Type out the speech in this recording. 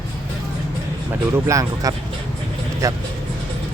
มาดูรูปร่างเขาครับ ครับ